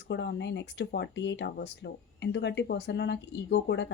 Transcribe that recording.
కూడా ఉన్నాయి నెక్స్ట్ 48 అవర్స్లో. ఎందుకంటే పర్సన్లో నాకు ఈగో కూడా.